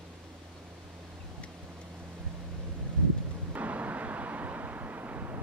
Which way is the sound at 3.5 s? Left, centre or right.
Right.